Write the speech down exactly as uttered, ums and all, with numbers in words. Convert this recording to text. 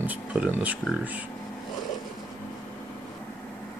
Put in the screws.